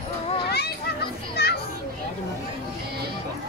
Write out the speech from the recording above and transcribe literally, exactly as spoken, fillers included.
Alter, was ist das?